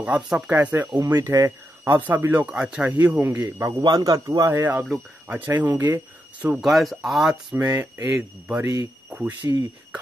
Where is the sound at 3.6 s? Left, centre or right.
Right.